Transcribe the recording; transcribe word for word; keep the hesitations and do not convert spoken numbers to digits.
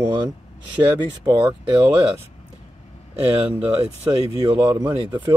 Chevy Spark L S, and uh, it saves you a lot of money. The